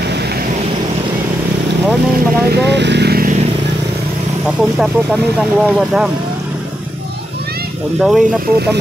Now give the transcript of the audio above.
Morning mga idol. Papunta po kami ng Wawa Dam. On the way na po kami.